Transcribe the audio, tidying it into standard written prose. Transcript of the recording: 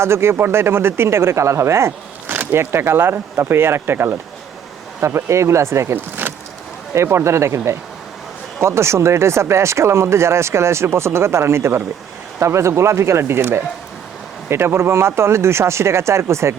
রাজকীয় পর্দা, এটার মধ্যে তিনটা করে কালার হবে। হ্যাঁ, এই একটা কালার, তারপর এই আর একটা কালার, তারপর এগুলো আছে দেখেন। এই পর্দাটা দেখেন ভাই কত সুন্দর। এটা হচ্ছে আপনার অ্যাশ কালার মধ্যে, যারা অ্যাশ কালার আসলে পছন্দ করে তারা নিতে পারবে। তারপরে আছে গোলাপি কালার ডিজাইন ভাই, এটা পড়বে মাত্র অনলি 280 টাকা, 4 কুচি।